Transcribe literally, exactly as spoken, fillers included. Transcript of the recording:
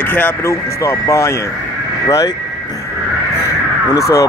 Capital and start buying, right? When it's a